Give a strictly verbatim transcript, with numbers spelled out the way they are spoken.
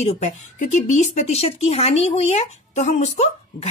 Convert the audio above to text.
रुपए, क्योंकि बीस प्रतिशत की हानि हुई है तो हम उसको।